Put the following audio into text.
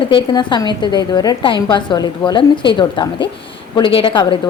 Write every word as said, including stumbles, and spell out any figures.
വെറുതെ ഇരിക്കുന്ന സമയത്ത് ഇത് ഇതുപോലെ ടൈം പാസ് പോലെ ഇതുപോലെ ഒന്ന് ചെയ്ത് കൊടുത്താൽ മതി. ഗുളികയുടെ കവർ.